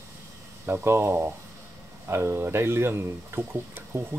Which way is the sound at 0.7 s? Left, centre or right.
Right.